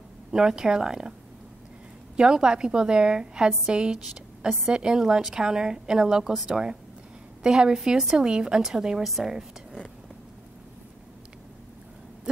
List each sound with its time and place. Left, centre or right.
0.3 s a woman's voice: centre
2.1 s a woman's voice: centre